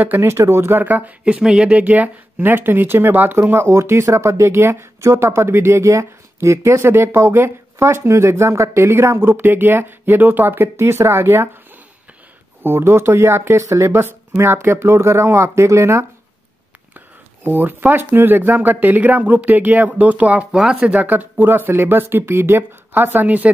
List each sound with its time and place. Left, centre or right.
0.0 s speech: right
1.2 s speech: centre; by 11.4 s right
12.6 s speech: right
17.5 s speech: right